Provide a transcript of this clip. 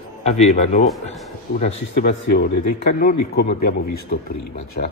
Avevano una sistemazione dei cannoni come abbiamo visto prima già.